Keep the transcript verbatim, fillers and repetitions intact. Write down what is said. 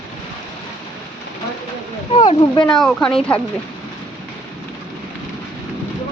ও ঢুকবে না, ওখানেই থাকবে।